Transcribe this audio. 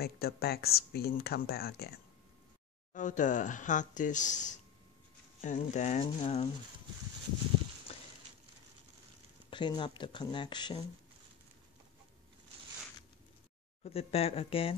Make the back screen come back again. Out the hard disk and then clean up the connection. Put it back again.